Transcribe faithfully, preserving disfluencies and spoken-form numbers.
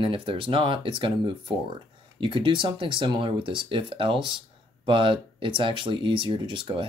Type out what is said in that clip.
And then if there's not, it's gonna move forward. You could do something similar with this if else, but it's actually easier to just go ahead.